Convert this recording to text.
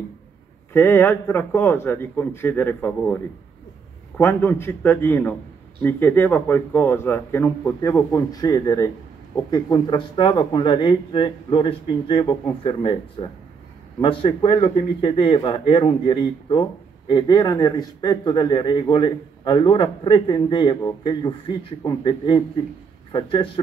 Che è altra cosa di concedere favori. Quando un cittadino mi chiedeva qualcosa che non potevo concedere o che contrastava con la legge, lo respingevo con fermezza. Ma se quello che mi chiedeva era un diritto ed era nel rispetto delle regole, allora pretendevo che gli uffici competenti facessero